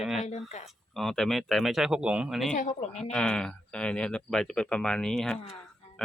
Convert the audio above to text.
ค่อยๆเริ่มกัด อ๋อแต่ไม่ใช่ฮกหลง อันนี้ ไม่ใช่ฮกหลงแน่ ใช่เนี่ยใบจะเป็นประมาณนี้ฮะ ๆอ่า